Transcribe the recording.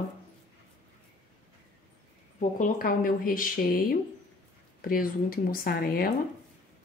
Vou colocar o meu recheio, presunto e mussarela.